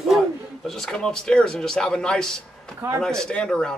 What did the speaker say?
Thought, let's just come upstairs and just have a nice stand around.